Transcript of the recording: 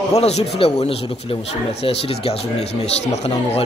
Voilà, azul fell-awen, azul akk fell-awen s umata, srid deg Iɛeẓẓugen aytma yessetma, aql-aɣ nuɣal.